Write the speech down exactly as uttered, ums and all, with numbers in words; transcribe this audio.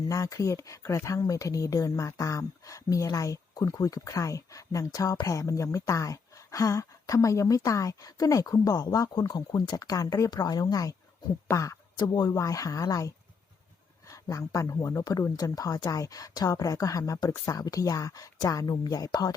หน้าเครียดกระทั่งเมธานีเดินมาตาม มีอะไรคุณคุยกับใครนางช่อแพรมันยังไม่ตาย ฮะทำไมยังไม่ตาย ก็ไหนคุณบอกว่าคนของคุณจัดการเรียบร้อยแล้วไง หุบปากจะโวยวายหาอะไร หลังปั่นหัวนพดลจนพอใจ ช่อแพรก็หันมาปรึกษาวิทยาจ่าหนุ่มใหญ่พ่อ